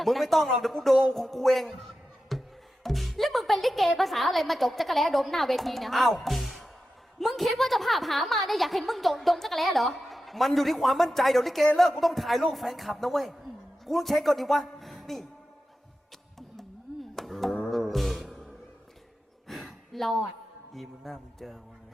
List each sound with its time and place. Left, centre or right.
0.0 s a woman's voice: centre
6.2 s music: centre
7.2 s a woman's voice: centre
14.8 s music: centre
16.6 s music: centre
19.5 s a sound: centre
20.7 s a woman's voice: centre